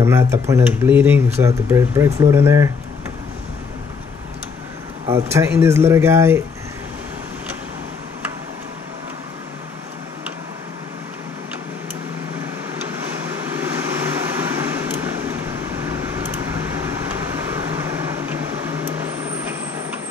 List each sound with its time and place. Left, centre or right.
0.0 s speech: centre
5.1 s speech: centre
13.6 s vehicle: centre